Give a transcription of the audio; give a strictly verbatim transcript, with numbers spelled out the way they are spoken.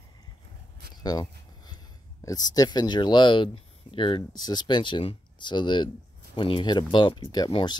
So it stiffens your load, your suspension, so that when you hit a bump, you've got more